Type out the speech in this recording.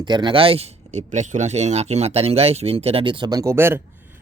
Winter na guys. I-flex ko lang sa inyo ang aking mga tanim guys. Winter na dito sa Vancouver.